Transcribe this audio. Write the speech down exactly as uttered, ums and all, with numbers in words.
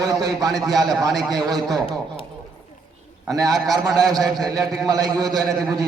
હોય તો એ પાણીથી હાલે, પાણી ક્યાંય હોય તો. અને આ કાર્બન ડાયોક્સાઇડ છે, ઇલેક્ટ્રિકમાં લાગી હોય તો એનાથી બુજી.